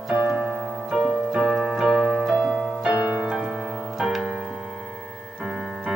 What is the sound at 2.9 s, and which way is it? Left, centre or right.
Music, centre.